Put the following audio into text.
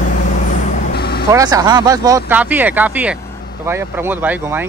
थोड़ा सा, हाँ बस बहुत काफ़ी है, काफ़ी है। तो भाई अब प्रमोद भाई घुमाएंगे।